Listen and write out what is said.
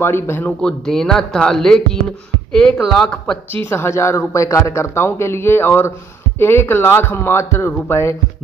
बहनों को देना था, लेकिन 1,25,000 रुपए कार्यकर्ताओं के लिए और 1 लाख मात्र रुपए।